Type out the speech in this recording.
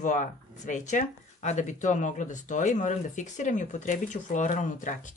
Nivoa cveća, a da bi to moglo da stoji, moram da fiksiram i upotrebit ću floralnu trakicu.